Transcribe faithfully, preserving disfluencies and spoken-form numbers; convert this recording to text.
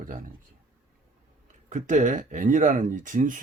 보자는 얘기. 그때 n이라는 이 진수.